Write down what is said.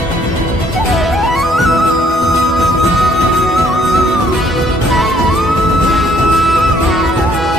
(no speech)